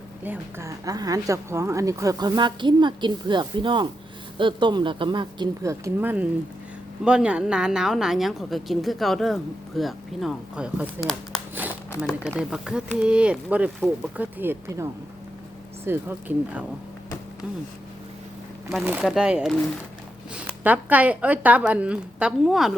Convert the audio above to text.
แล้วก็อาหารเจ้าของ อันนี้ข่อยมักกินเผือกพี่น้อง ต้มแล้วก็มักกินเผือกกินมัน บ่เนี่ยหน้าหนาวหน้าหยังข่อยก็กินคือเก่าเด้อ เผือกพี่น้อง ข่อยแซ่บ มันก็ได้บักเขือเทศ บ่ได้ปลูกบักเขือเทศพี่น้อง ซื้อเขากินเอา บัดนี้ก็ได้อัน ตับไก่ เอ้ย ตับงัว